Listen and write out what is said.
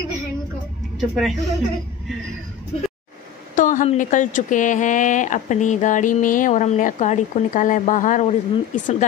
बहन को। चुप रहे। तो हम निकल चुके हैं अपनी गाड़ी में और हमने गाड़ी को निकाला है बाहर और इस।